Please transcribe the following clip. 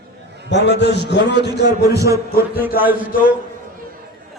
বাংলাদেশ গণ অধিকার পরিষদ কর্তৃক আয়োজিত।